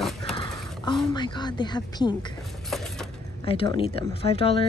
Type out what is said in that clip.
Oh my God, they have pink. I don't need them. $5.